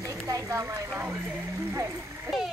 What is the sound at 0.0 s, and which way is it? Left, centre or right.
Speech, right.